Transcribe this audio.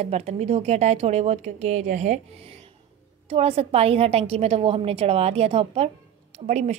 बर्तन भी धो के हटाए थोड़े बहुत, क्योंकि जो है थोड़ा सा पानी था टंकी में तो वो हमने चढ़वा दिया था ऊपर। बड़ी।